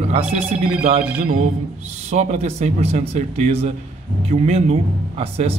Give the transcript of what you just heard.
Acessibilidade de novo, só para ter 100% de certeza que o menu acesso.